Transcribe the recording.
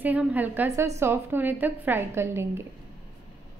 इसे हम हल्का सा सॉफ्ट होने तक फ्राई कर लेंगे।